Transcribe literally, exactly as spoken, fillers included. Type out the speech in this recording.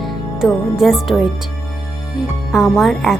তো just wait, আমার।